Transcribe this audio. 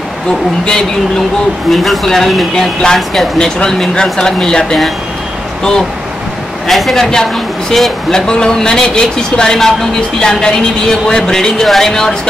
तो उनके भी उन लोगों को मिनरल्स वगैरह भी मिलते हैं, प्लांट्स के नेचुरल मिनरल्स अलग मिल जाते हैं। तो ऐसे करके आप लोग इसे लगभग लगभग, मैंने एक चीज़ के बारे में आप लोगों को इसकी जानकारी नहीं दी है, वो है ब्रीडिंग के बारे में और इसका।